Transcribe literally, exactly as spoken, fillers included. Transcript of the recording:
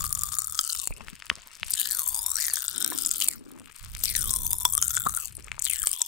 (no speech)